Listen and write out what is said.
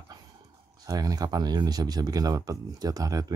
Sayang nih, kapan Indonesia bisa bikin dapat jatah Red Wing.